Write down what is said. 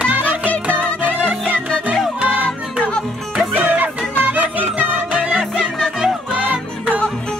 Naranjito de la hacienda de Huando, tú serás el naranjito de la hacienda de Huando.